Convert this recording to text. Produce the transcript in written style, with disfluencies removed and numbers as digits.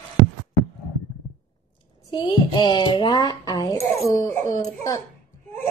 Si Era ay uutot.